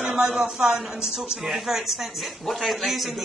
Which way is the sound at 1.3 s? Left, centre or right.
Centre.